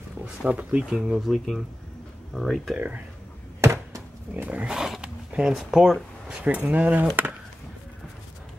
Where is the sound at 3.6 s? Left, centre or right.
Right.